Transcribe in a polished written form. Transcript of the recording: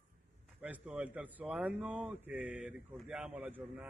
Questo è il terzo anno che ricordiamo la giornata.